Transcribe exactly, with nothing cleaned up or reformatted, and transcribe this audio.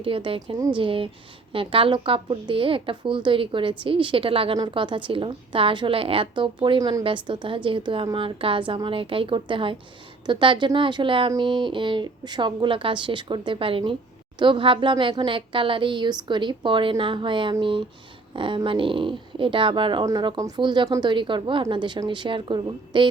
Video দেখেন যে কালো কাপড় দিয়ে একটা ফুল তৈরি করেছি, সেটা লাগানোর কথা ছিল। তা আসলে এত পরিমাণ ব্যস্ততা, যেহেতু আমার কাজ আমার একাই করতে হয়, তো তার জন্য আসলে আমি সবগুলো কাজ শেষ করতে পারিনি। তো ভাবলাম এখন এক কালারই ইউজ করি, পরে না হয় আমি মানে এটা আবার অন্যরকম ফুল যখন তৈরি করব আপনাদের সঙ্গে শেয়ার করব। তো এই।